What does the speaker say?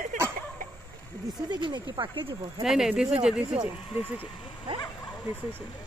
ଦିଶୁଛେ କି ନାଇଁ କି ପାଖକେ ଯିବ? ନାଇଁ, ନାଇଁ, ଦିଶୁଛେ, ଦିଶୁଛେ, ଦିଶୁଛେ, ଦିଶୁଛେ।